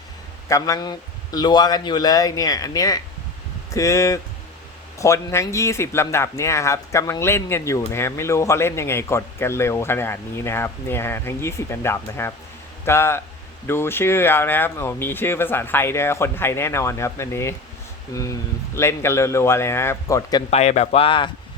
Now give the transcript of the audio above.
กำลังรัวกันอยู่เลยเนี่ย อันเนี้ย คือ คนทั้ง 20 ลำดับเนี่ยครับกำลังเล่นกันอยู่นะครับไม่รู้เขาเล่นยังไงกดกันเร็วขนาดนี้นะครับเนี่ยฮะทั้ง 20 อันดับนะครับ ก็ดูชื่อเอานะครับโอ้มีชื่อภาษาไทยด้วยคนไทยแน่นอนครับอันนี้ เล่นกันรัวๆเลยนะครับ กดกันไปแบบว่า